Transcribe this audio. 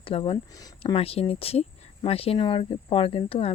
লবণ মাখিয়ে নিচ্ছি। মাখিয়ে নেওয়ার পর কিন্তু।